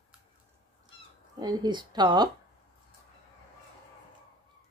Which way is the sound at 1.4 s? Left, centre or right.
Centre.